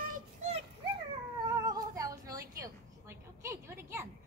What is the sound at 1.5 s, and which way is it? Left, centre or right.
Female singing, centre.